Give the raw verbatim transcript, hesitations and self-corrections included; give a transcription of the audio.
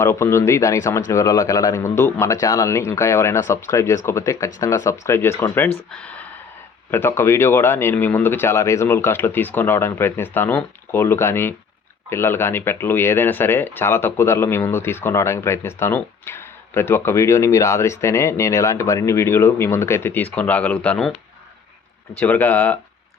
మరో పుంజు ఉంది. దానికి సంబంధించిన వివరాల్లోకి వెళ్ళడానికి ముందు మన ఛానల్ని ఇంకా ఎవరైనా సబ్స్క్రైబ్ చేసుకోకపోతే ఖచ్చితంగా సబ్స్క్రైబ్ చేసుకోండి ఫ్రెండ్స్. ప్రతి ఒక్క వీడియో కూడా నేను మీ ముందుకు చాలా రీజనబుల్ కాస్ట్లో తీసుకొని రావడానికి ప్రయత్నిస్తాను. కోళ్ళు కానీ, పిల్లలు కానీ, పెట్టలు ఏదైనా సరే చాలా తక్కువ ధరలో మీ ముందుకు తీసుకొని రావడానికి ప్రయత్నిస్తాను. ప్రతి ఒక్క వీడియోని మీరు ఆదరిస్తేనే నేను ఎలాంటి మరిన్ని వీడియోలు మీ ముందుకైతే తీసుకొని రాగలుగుతాను. చివరిగా.